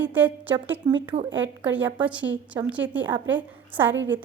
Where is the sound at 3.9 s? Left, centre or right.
Right.